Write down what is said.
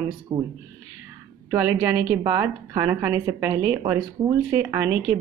School. Toilet जाने के बाद, खाना खाने से पहले और स्कूल से आने के।